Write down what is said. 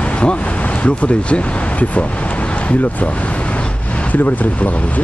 어? Roof도 있지? Before. Miller truck. Delivery truck이 올라가고 있지?